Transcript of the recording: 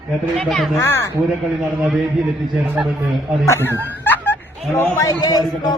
എത്രയും പെട്ടെന്ന് പൂരക്കളി നടന്ന വേദിയിൽ എത്തിച്ചേരണമെന്ന് അറിയിക്കുന്നു. കലാ സാംസ്കാരിക.